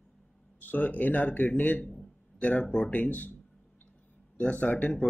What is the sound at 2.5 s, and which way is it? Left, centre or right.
Speech, centre.